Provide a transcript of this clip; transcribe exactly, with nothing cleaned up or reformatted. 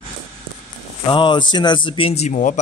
然后现在是编辑模板。